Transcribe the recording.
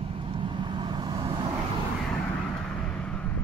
(no speech)